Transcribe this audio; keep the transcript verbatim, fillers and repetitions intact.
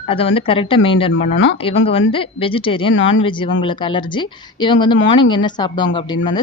அதை வந்து கரெக்டாக மெயின்டைன் பண்ணணும். இவங்க வந்து vegetarian, non veg இவங்களுக்கு அலர்ஜி. இவங்க வந்து மார்னிங் என்ன சாப்பிடுவாங்க அப்படின்னு வந்து.